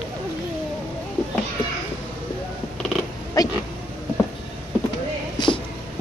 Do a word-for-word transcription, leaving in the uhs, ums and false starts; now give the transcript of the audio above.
Ay!